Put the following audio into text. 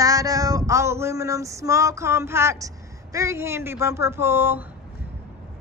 Shadow, all aluminum, small, compact, very handy bumper pull.